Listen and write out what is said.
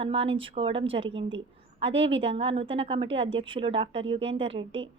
సన్మానించుకోవడం జరిగింది. అదేవిధంగా నూతన కమిటీ అధ్యక్షులు డాక్టర్ యుగేందర్ రెడ్డి.